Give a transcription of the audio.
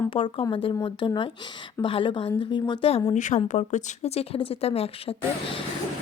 সম্পর্ক আমাদের মধ্যে নয়, ভালো বান্ধবীর মধ্যে এমনই সম্পর্ক ছিল, যেখানে যেতাম একসাথে।